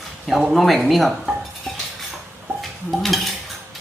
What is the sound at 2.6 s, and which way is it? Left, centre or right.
Stir, centre.